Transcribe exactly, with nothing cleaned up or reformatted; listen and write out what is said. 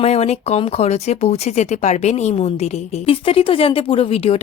অনেক কম খরচে পৌঁছে যেতে পারবেন এই মন্দিরে। বিস্তারিত জানতে পুরো ভিডিওটা।